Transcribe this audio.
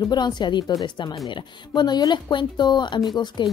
Bronceadito de esta manera. Bueno, yo les cuento, amigos, que